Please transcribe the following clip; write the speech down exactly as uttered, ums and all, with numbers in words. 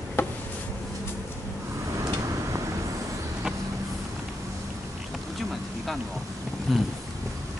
途中までいかんの。うん。